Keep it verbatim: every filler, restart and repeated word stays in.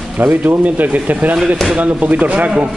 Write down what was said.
David, tú mientras que estés esperando que esté tocando un poquito el saco.